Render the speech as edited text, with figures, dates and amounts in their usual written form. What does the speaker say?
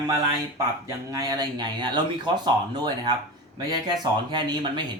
อะไรปรับยังไงอะไรยังไงนะเรามีคอร์สสอนด้วยนะครับ ไม่ใช่แค่สอนแค่นี้มันไม่เห็น